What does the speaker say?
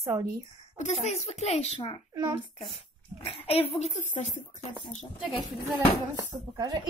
Soli. Bo to jest najzwyklejsza. No. Miska. Ej, w ogóle co to jest tego kwiaciarza? Czekaj chwilę, zaraz wam wszystko pokażę.